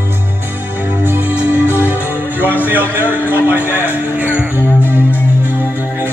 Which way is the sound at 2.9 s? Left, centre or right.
Right.